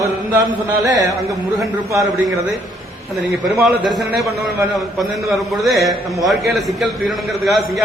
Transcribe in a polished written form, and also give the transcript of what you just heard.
அவர் இருந்தாருன்னு சொன்னாலே அங்க முருகன் இருப்பார் அப்படிங்கிறது. அந்த நீங்க பெருமாளை தரிசனமே பண்ணு வரும்பொழுதே நம்ம வாழ்க்கையில சிக்கல் தீரணுங்கிறதுக்காக.